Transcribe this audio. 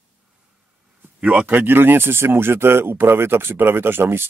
Jo a kadidlnici si můžete upravit a připravit až na místě.